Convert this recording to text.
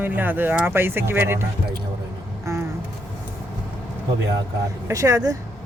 ഇല്ല, അത് ആ പൈസക്ക് വേണ്ടിയിട്ട്. കഴിഞ്ഞ പറഞ്ഞു. ആ. പക്ഷെ അത്.